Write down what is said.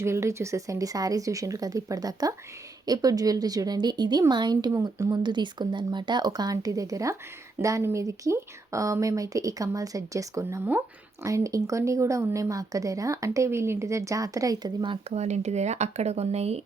Jewellery చూసేసండి. Saris చూసిండ్రు కదా ఇప్పటిదాకా, ఇప్పుడు జ్యువెలరీ చూడండి. ఇది మా ఇంటి ముందు తీసుకుందనమాట ఒక ఆంటీ దగ్గర. దాని మీదకి మేమైతే ఈ కమ్మలు సెట్ చేసుకున్నాము. అండ్ ఇంకొన్ని కూడా ఉన్నాయి మా అక్క దగ్గర. అంటే వీళ్ళ ఇంటి దగ్గర జాతర అవుతుంది మా అక్క వాళ్ళ ఇంటి దగ్గర, అక్కడ కొన్నాయి.